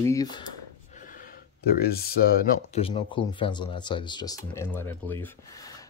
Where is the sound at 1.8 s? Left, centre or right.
Left.